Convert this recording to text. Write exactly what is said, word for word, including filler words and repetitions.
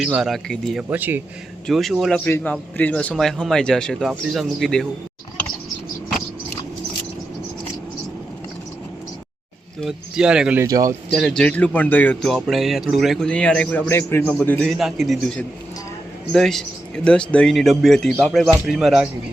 ફ્રીજમાં રાખી દઈએ. પછી જોશું ઓલા ફ્રીજમાં ફ્રીજમાં સમાય હમાઈ જશે તો આ ફ્રીજમાં મૂકી દેવું. તો અત્યારે લઈ જાઓ, અત્યારે જેટલું પણ દહીં હતું આપણે અહીંયા થોડું રાખ્યું છે, અહીંયા રાખ્યું, આપણે એક ફ્રીજમાં બધું દહીં નાખી દીધું છે. દસ દસ દહીંની ડબ્બી હતી, આપણે આ ફ્રીજમાં રાખી દીધી.